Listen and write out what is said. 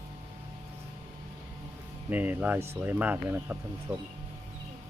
นี่ลายสวยมากเลยนะครับท่านผู้ชม